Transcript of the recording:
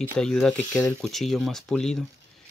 Y te ayuda a que quede el cuchillo más pulido.